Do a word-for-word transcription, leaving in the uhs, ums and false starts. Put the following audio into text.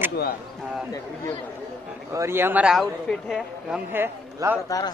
हाँ। और ये हमारा आउटफिट है, रम है।